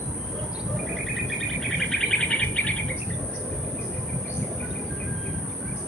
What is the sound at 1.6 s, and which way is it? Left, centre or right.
Insect, centre.